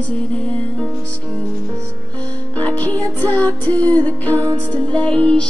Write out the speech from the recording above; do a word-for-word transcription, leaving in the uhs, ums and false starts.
An excuse. I can't talk to the constellation.